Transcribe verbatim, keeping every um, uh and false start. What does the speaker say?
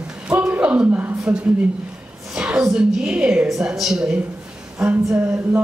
Well, we were on the map for blooming thousand years, actually. And uh,